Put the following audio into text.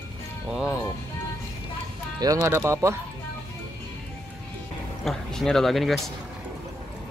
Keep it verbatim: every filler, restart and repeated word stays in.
Wow. Ya nggak ada apa-apa. Nah, di sini ada lagi nih guys.